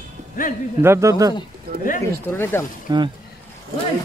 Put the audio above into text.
ধর ধর ধর। তুলে নিতাম। হ্যাঁ।